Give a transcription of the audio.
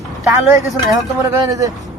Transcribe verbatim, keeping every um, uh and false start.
টাল হয়ে গেছে না। এখন তো মনে করেন যে।